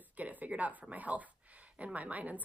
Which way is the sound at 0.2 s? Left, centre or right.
Right.